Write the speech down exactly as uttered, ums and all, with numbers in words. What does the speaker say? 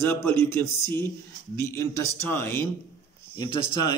Example, you can see the intestine, intestine.